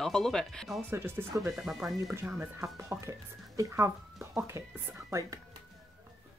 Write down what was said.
I love it. I also just discovered that my brand new pyjamas have pockets. They have pockets. Like,